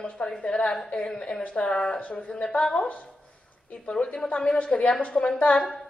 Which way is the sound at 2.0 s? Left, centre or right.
Left.